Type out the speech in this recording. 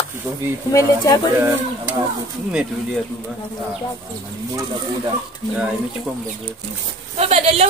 Iko vipi? Umeleta yako nini? Nimetulia tu bana. Ni muda buda. Ah, imechukua muda mrefu. Wewe badala.